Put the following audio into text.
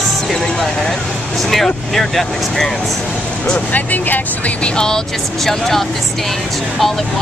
Skinning my head. It's a near-death experience. I think actually we all just jumped off the stage all at once.